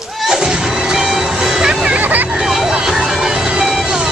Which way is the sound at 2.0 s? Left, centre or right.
Right.